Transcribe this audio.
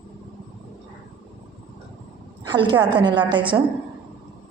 हलक्या हाताने लाटायचं.